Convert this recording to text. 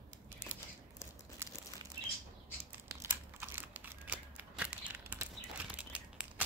(no speech)